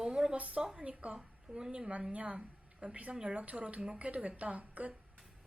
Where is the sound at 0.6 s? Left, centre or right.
Right.